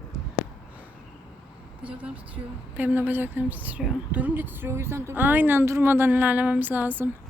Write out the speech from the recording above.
Bacaklarım titriyor. Benim de bacaklarım titriyor. Durunca titriyor, o yüzden durmuyorum. Aynen, durmadan ilerlememiz lazım.